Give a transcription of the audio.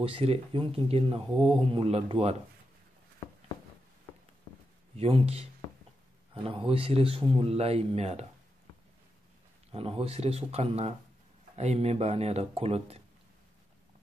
Sire yonkin ken na hoho mulla duwa da. Yonki, a na ho sire su mulla yimme a da. A na ho sire su xanna a yimme bane a da kolote.